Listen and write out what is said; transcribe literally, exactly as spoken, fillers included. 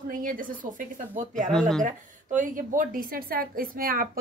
नहीं है, जैसे सोफे के साथ बहुत प्यारा लग रहा है। तो ये बहुत डिसेंट सा, इसमें आप।